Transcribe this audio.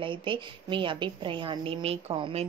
అయితే మీ అభిప్రాయాన్ని మీ కామెంట్.